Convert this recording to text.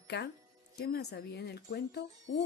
K. ¿Qué más había en el cuento? U.